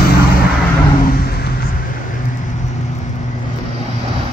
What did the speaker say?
(no speech)